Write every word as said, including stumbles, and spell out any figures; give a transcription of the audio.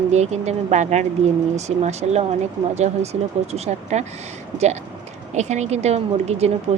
দিয়ে কিন্তু আমি বাগার দিয়ে নিয়েছি। মাশাআল্লাহ অনেক মজা হয়েছিল কচু শাকটা। যা এখানে কিন্তু আমার মুরগির জন্য।